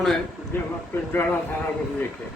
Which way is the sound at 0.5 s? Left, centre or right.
Left.